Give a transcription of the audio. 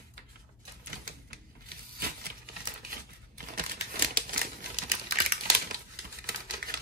(no speech)